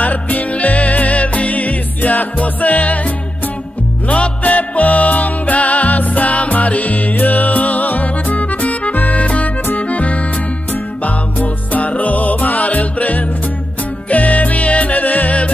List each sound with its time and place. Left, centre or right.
0.0 s music: left
4.4 s music: left